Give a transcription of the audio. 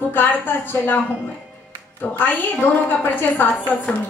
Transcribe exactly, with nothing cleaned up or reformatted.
पुकारता चला हूं मैं। तो आइए दोनों का परिचय साथ साथ सुनते।